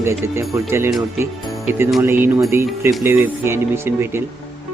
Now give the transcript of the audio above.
घ्यायचं. त्या पुढच्या लेअरवरती इथे तुम्हाला इनमध्ये ट्रिपले वेब ही ॲनिमेशन भेटेल.